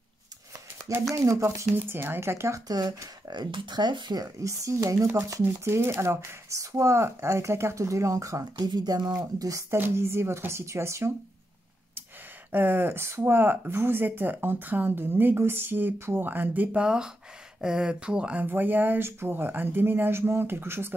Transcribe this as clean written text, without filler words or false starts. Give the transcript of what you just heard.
Il y a bien une opportunité, hein. Avec la carte du trèfle, ici, il y a une opportunité. Alors, soit avec la carte de l'ancre, évidemment, de stabiliser votre situation. Soit vous êtes en train de négocier pour un départ, pour un voyage, pour un déménagement, quelque chose comme